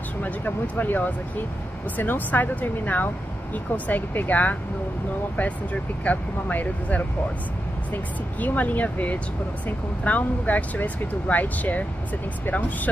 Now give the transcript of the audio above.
Uma dica muito valiosa aqui: você não sai do terminal e consegue pegar no Normal Passenger Pickup como a maioria dos aeroportos. Você tem que seguir uma linha verde. Quando você encontrar um lugar que estiver escrito Rideshare, você tem que esperar um